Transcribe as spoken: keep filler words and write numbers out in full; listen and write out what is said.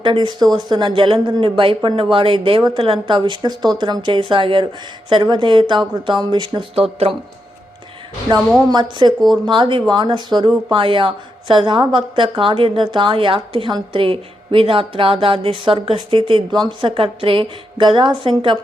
ముట్టడిస్తూ వస్తున్న జలంధరుని భయపడిన వారై దేవతలంతా విష్ణు స్తోత్రం చేయసాగారు. సర్వదేవతాకృతం విష్ణు స్తోత్రం. నమో మత్స్య కూర్మాది వాన స్వరూపాయ సదాభక్త కార్యదత యార్తిహంత్రే విధాత్రాదాది స్వర్గస్థితి ధ్వంసకర్త్రే గదాశంక.